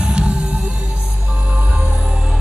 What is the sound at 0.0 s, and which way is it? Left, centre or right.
Music, right.